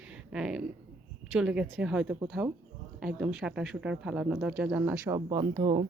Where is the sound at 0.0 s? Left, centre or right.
Centre.